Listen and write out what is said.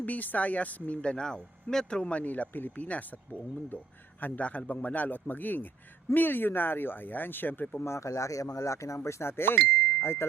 Visayas, Mindanao, Metro Manila, Pilipinas at buong mundo. Handa ka na bang manalo at maging milyonaryo? Ayan, syempre po mga kalaki, ang mga lucky numbers natin ay